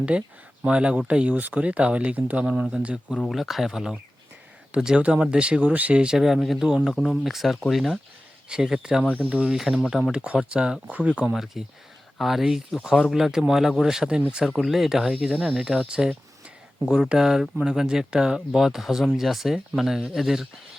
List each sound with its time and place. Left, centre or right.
0.1 s speech: right
2.4 s speech: centre
3.2 s speech: centre; by 6.0 s right
6.0 s speech: centre
6.2 s speech: centre
8.4 s speech: centre
11.3 s speech: centre